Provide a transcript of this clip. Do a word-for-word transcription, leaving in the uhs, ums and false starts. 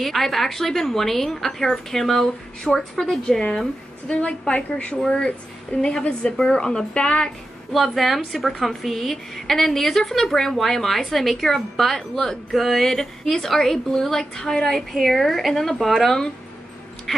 I've actually been wanting a pair of camo shorts for the gym. So they're like biker shorts, and they have a zipper on the back. Love them, super comfy. And then these are from the brand Y M I, so they make your butt look good. These are a blue like tie-dye pair, and then the bottom